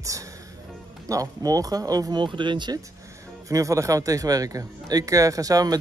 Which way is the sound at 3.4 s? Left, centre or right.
Right.